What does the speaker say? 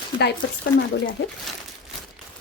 Diapers पण मागवले आहेत.